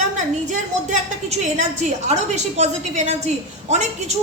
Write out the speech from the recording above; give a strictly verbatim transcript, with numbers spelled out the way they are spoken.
না, নিজের মধ্যে একটা কিছু এনার্জি, আরও বেশি পজিটিভ এনার্জি, অনেক কিছু।